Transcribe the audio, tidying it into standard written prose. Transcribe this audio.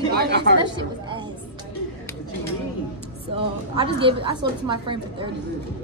That shit was ass. What you mean? So I just gave it. I sold it to my friend for 30.